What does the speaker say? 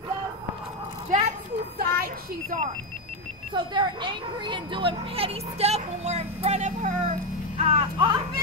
That's whose side she's on. So they're angry and doing petty stuff when we're in front of her office.